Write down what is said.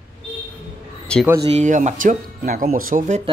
Chỉ có duy mặt trước là có một số vết.